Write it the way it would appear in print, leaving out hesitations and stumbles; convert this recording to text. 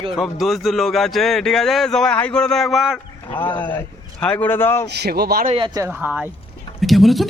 সব দোস্ত লোক আছে, ঠিক আছে? সবাই হাই করে দাও একবার, হাই করে দাও। সেগো বার হয়ে যাচ্ছে ভাই। क्या बोला तूने?